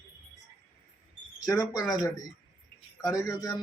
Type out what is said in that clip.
Cheer up करण्यासाठी कार्यकर्त्यांना.